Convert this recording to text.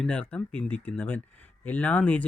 അർത്ഥം പിന്തിക്കുന്നവൻ. എല്ലാ നീച.